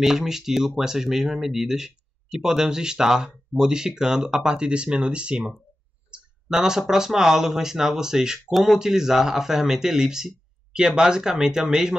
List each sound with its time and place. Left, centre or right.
0.0 s speech: centre
6.5 s speech: centre